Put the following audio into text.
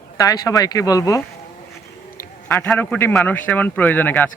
তাই সবাইকে বলবো, 18 কোটি মানুষ যেমন প্রয়োজনে গাছ।